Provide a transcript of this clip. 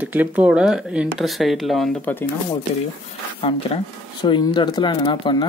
கிளிப்போட inter சைடில் வந்து பார்த்திங்கன்னா உங்களுக்கு தெரியும், காமிக்கிறேன். ஸோ இந்த இடத்துல நான் என்ன பண்ணேன்,